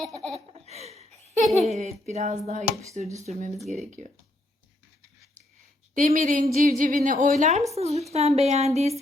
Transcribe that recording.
Evet, biraz daha yapıştırıcı sürmemiz gerekiyor. Demir'in civcivini oylar mısınız lütfen beğendiyseniz?